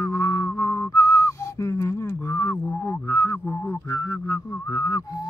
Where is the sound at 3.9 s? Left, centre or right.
Left.